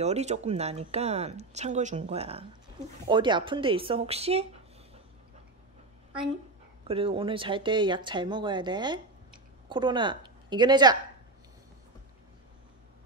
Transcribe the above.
열이 조금 나니까 찬 걸 준 거야. 어디 아픈 데 있어 혹시? 아니. 그리고 오늘 잘 때 약 잘 먹어야 돼. 코로나 이겨내자!